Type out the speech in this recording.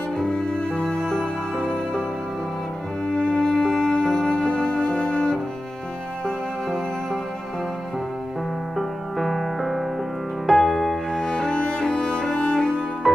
(no speech)